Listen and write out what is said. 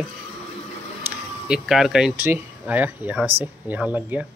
एक कार का एंट्री आया यहाँ से यहाँ लग गया।